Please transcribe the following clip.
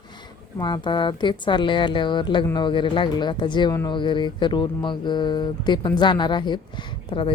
मग आता तेच चाललंय, आल्यावर लग्न वगैरे लागलं, आता जेवण वगैरे करून मग ते पण जाणार आहेत. तर आता.